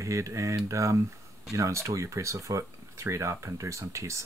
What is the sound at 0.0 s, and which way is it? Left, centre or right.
Speech, right.